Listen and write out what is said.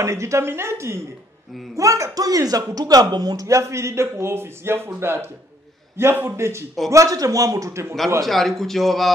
Egiterminating, kubanga toyinza kutugamba omuntu yafiiridde ku ofiisi. Yafudde atya? Yafudde ki? Lwaki temwamututte mu Nga tukyali ku kyoba.